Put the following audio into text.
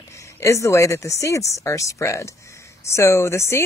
is the way that the seeds are spread. So the seeds